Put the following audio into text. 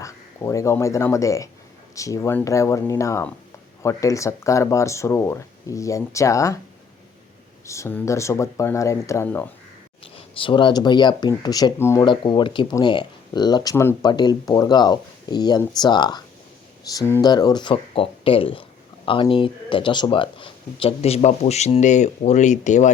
कोरेगाव मैदानामध्ये जीवन driver निनाम, hotel सत्कार बार सुरूर यांच्या सुंदर सोबत पळणार आहे मित्रांनो. स्वराज भैया पिंटूशेट मोडक वडकी पुणे, लक्ष्मण पाटील बोरगाव यांचा सुंदर उर्फ कॉकटेल आणि त्याच्यासोबत जगदीश बापू शिंदे उरळी देवा.